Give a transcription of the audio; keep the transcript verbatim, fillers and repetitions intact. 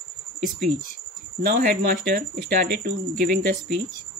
Speech. Now headmaster started to giving the speech.